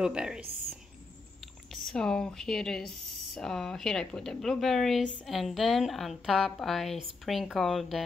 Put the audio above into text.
Blueberries. So here I put the blueberries, and then on top I sprinkle the